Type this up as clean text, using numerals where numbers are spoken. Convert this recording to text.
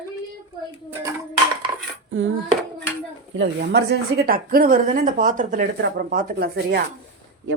இல்லை, எமர்ஜென்சிக்கு டக்குன்னு வருதுன்னு இந்த பாத்திரத்தில் எடுத்துட்டு அப்புறம் பார்த்துக்கலாம், சரியா?